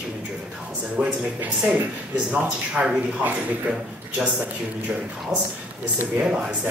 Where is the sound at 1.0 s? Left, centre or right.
Centre.